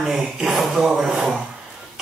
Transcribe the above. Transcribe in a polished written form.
Il fotografo.